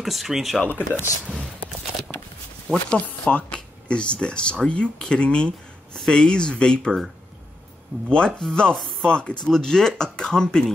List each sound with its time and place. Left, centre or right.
0.0 s speech: centre
0.7 s speech: left
2.7 s speech: left
8.1 s speech: centre
8.7 s speech: centre
9.1 s speech: centre